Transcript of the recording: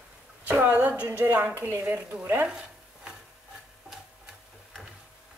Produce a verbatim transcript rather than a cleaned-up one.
Ci vado ad aggiungere anche le verdure.